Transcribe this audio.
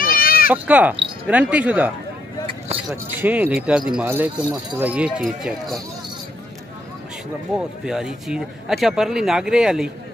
पक्का गारंटी शुदा 6 लीटर की मालिक। माशाल्लाह, ये चीज़ चेक कर, माशाल्लाह, बहुत प्यारी चीज़। अच्छा, परली नागरे वाली।